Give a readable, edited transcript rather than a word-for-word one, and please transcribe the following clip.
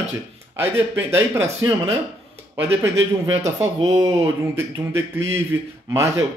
Aí depende, daí para cima, né? Vai depender de um vento a favor, de um declive, mas